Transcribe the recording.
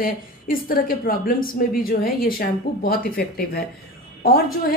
हैं, इस तरह के प्रॉब्लम्स में भी जो है ये शैम्पू बहुत इफेक्टिव है। और जो है।